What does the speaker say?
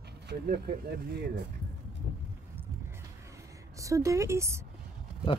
But look at them here, look. So there is.